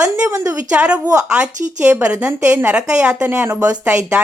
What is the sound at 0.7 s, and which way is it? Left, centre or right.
A woman's voice, centre.